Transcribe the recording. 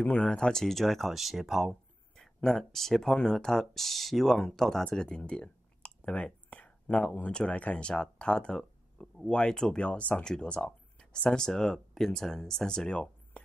题目呢，它其实就在考斜抛。那斜抛呢，它希望到达这个顶点，对不对？那我们就来看一下它的 y 坐标上去多少，32变成36。